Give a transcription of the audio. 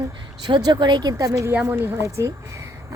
সহ্য করেই কিন্তু আমি রিয়ামণি হয়েছি।